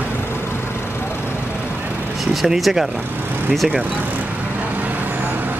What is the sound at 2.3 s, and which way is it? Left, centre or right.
Speech, centre.